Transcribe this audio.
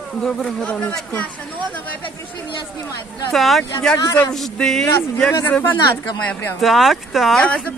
Доброго раночку. Шановна, вы опять пришли меня снимать. Здравствуйте. Я Так, як Сара. Здравствуйте, завжди, як вы как завжди. фанатка моя прям. Так. Я вас.